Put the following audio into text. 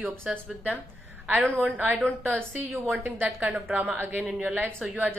Obsessed with them. I don't see you wanting that kind of drama again in your life. So you are